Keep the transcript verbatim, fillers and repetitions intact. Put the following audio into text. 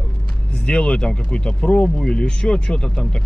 Сделаю там какую-то пробу или еще что-то там.